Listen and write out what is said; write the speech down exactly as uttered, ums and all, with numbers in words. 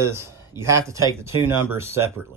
You have to take the two numbers separately.